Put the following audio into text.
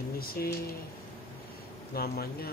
Ini sih namanya.